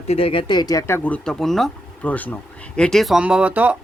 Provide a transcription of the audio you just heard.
ক্ষেত্রে এটি একটা গুরুত্বপূর্ণ প্রশ্ন। এটি সম্ভবত।